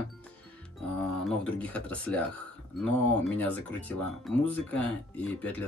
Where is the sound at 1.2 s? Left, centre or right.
Centre.